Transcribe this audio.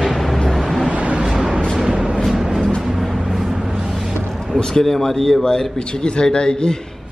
उसके लिए हमारी ये वायर पीछे की साइड आएगी।